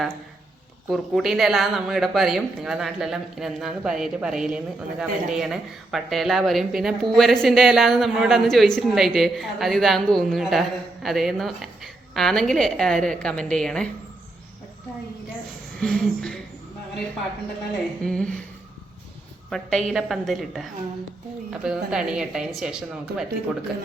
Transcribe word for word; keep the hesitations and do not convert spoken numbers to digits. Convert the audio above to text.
കുറുക്കൂട്ടീന്റെ ഇല നമ്മൾ ഇവിടെ പറയും. നിങ്ങളെ നാട്ടിലെല്ലാം ഇതെന്നാന്ന് പറയല് പറയില്ലേന്ന് ഒന്ന് കമൻറ്റ് ചെയ്യണേ. പട്ടയില പറയും. പിന്നെ പൂവരസിന്റെ ഇല എന്ന് നമ്മളോട് അന്ന് ചോദിച്ചിട്ടുണ്ടായിട്ടേ, അത് ഇതാന്ന് തോന്നുന്നു കേട്ടാ. അതേന്ന് ആണെങ്കിൽ ആര് കമൻറ്റ് ചെയ്യണേ. അങ്ങനെ ഒരു പാട്ടുണ്ടല്ലോ അല്ലേ? ഉം. പട്ടയില പന്തലിട്ട. അപ്പോൾ ഇതൊന്ന് തണിയട്ടെ, അതിന് ശേഷം നമുക്ക് പറ്റി കൊടുക്കാം.